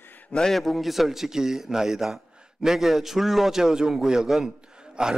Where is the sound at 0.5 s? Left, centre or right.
Centre.